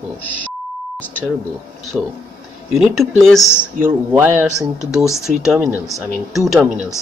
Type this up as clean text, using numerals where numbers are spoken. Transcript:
Oh, it's terrible. So you need to place your wires into those three terminals, I mean two terminals.